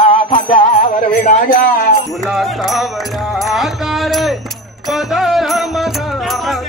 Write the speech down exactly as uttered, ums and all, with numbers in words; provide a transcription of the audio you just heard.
खांद्यावर विडा घ्या. तुला सावळ्या कार पदर माझा.